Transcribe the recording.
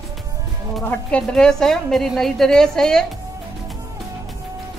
और हटके ड्रेस है, मेरी नई ड्रेस है ये।